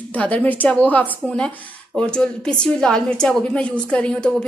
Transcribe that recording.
दादर मिर्च है वो हाफ स्पून है, और जो पिसी हुई लाल मिर्च है वो भी मैं यूज़ कर रही हूँ, तो वो भी।